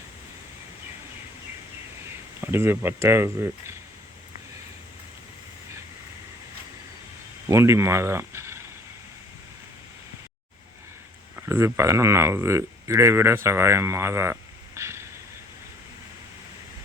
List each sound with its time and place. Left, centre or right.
2.4 s speech: centre
7.4 s speech: centre
11.3 s speech: centre
14.8 s a sound: centre